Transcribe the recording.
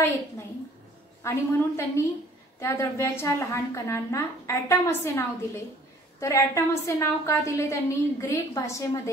येत नाही आणि म्हणून त्यांनी त्या द्रव्याच्या लहान कणांना ॲटम असे नाव दिले. तर ॲटम असे नाव का दिले त्यांनी? ग्रीक भाषेमध्ये.